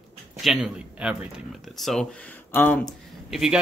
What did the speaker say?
Genuinely everything with it. So, if you guys